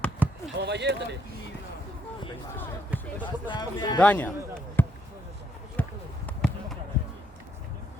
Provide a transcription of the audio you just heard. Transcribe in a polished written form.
Голова є далі? Даня.